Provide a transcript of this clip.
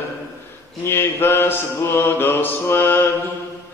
Niech was błogosławi.